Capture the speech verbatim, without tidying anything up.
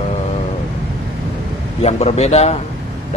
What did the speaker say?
Yang berbeda.